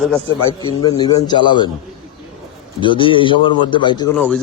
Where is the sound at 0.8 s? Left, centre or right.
Centre.